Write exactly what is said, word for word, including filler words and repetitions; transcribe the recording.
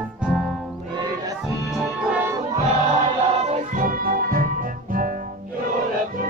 Huele así.